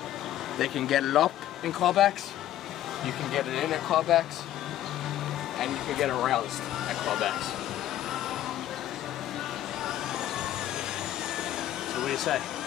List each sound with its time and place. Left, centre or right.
0.6 s speech: centre
3.3 s speech: centre
5.9 s speech: centre
6.9 s vehicle: centre
11.9 s a sound: centre